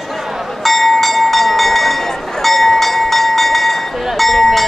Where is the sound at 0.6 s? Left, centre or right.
Centre.